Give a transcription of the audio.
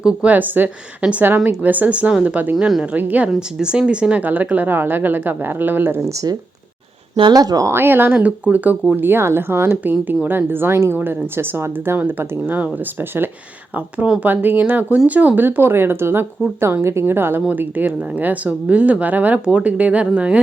குக்வேர்ஸு and ceramic வெசல்ஸ்லாம் வந்து பார்த்திங்கன்னா நிறையா இருந்துச்சு. டிசைன் டிசைனாக கலர் கலராக அழகழகாக வேறு லெவலில் இருந்துச்சு. நல்லா ராயலான லுக் கொடுக்கக்கூடிய அழகான பெயிண்டிங்கோட அண்ட் டிசைனிங்கோடு இருந்துச்சு. ஸோ அதுதான் வந்து பார்த்திங்கன்னா ஒரு ஸ்பெஷலே. அப்புறம் பார்த்திங்கன்னா கொஞ்சம் பில் போடுற இடத்துல தான் கூட்டம் அங்கிட்டும் இங்கிட்டும் அலமோதிக்கிட்டே இருந்தாங்க. ஸோ பில்லு வர வர போட்டுக்கிட்டே தான் இருந்தாங்க.